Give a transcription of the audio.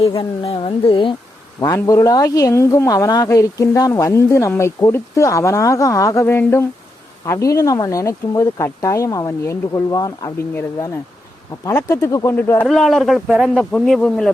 வந்து வான்பொருளாகி எங்கும் அவனாக இருக்கின்றான், வந்து நம்மை கொடுத்து அவனாக ஆக வேண்டும் அப்படின்னு நம்ம நினைக்கும் போது கட்டாயம் அவன் ஏன்று கொள்வான் அப்படிங்கிறது தானே பழக்கத்துக்கு கொண்டுட்டு. அருளாளர்கள் பிறந்த புண்ணிய பூமியில.